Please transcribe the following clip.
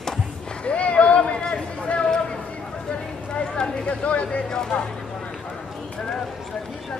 Tee joomine, sisehoovib, siis kui see lint näitab, minge sooja teed jooma. Selle.